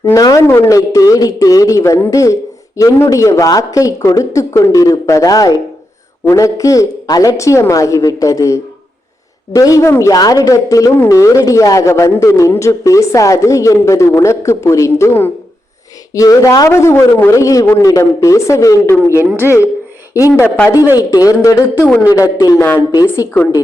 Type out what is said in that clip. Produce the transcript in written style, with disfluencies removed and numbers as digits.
நான் உன்னை தேடி தேடி வந்து என்னுடைய வாக்கை கொடுத்து கொண்டிருப்பதால் உனக்கு அலட்சியமாகிவிட்டது. தெய்வம் யாரிடத்திலும் நேரடியாக வந்து நின்று பேசாது என்பது உனக்கு புரிந்தும், ஏதாவது ஒரு முறையில் உன்னிடம் பேச வேண்டும் என்று இந்த பதிவை தேர்ந்தெடுத்து உன்னிடத்தில் நான் பேசிக்கொண்டிருக்கிறேன்.